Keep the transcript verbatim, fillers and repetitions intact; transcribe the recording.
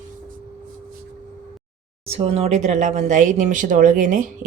So ನೋಡಿದ್ರಲ್ಲ, ಒಂದು ಐದು ನಿಮಿಷದೊಳಗೇ.